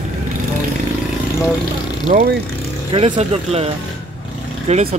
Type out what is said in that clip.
نوویں۔ کیہڑے سبجیکٹ لیا؟ کیہڑے؟